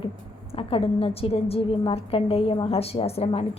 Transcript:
అక్కడున్న చిరంజీవి మార్కండేయ మహర్షి ఆశ్రమానికి.